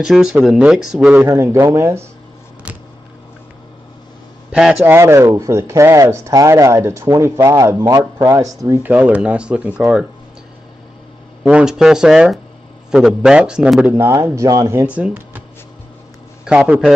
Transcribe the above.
Signatures for the Knicks, Willy Hernangomez. Patch auto for the Cavs, tie-dye to 25, Mark Price, 3-color. Nice looking card. Orange Pulsar for the Bucks, number to 9, John Henson. Copper.